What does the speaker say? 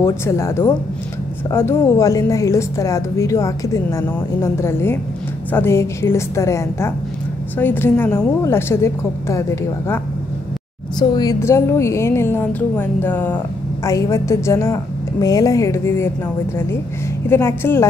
Boats ಎಲ್ಲ ಅದು. So ಅದು ಅಲ್ಲಿಂದ ಇಳಿಸ್ತಾರೆ. ಅದು ವೀಡಿಯೋ ಹಾಕಿದ್ದೀನಿ ನಾನು ಇನ್ನೊಂದರಲ್ಲಿ. ಸೊ ಅದು ಹೇಗೆ ಇಳಿಸ್ತಾರೆ ಅಂತ. ಸೊ ಇದರಿಂದ ನಾವು ಲಕ್ಷದ್ವೀಪ್ಗೆ ಹೋಗ್ತಾ ಇದ್ದೀರಿ ಇವಾಗ. ಸೊ ಇದರಲ್ಲೂ ಏನಿಲ್ಲ ಅಂದರೂ ಒಂದು 50 ಜನ ಮೇಲೆ ಹಿಡ್ದಿದ್ದೀರಿ ನಾವು ಇದರಲ್ಲಿ. ಇದನ್ನು ಆ್ಯಕ್ಚುಲಿ.